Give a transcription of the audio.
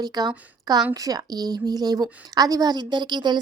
కోరిక, కాంక్ష ఏమీ లేవు. అది వారిద్దరికీ తెలుసు.